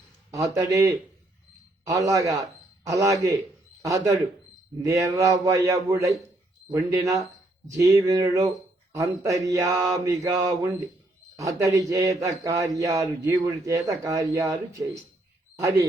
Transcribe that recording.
అతడే. అలాగే అతడు నిరవయవుడై ఉండిన జీవునిలో అంతర్యామిగా ఉండి అతడి చేత కార్యాలు, జీవుడి చేత కార్యాలు చేయి. అది.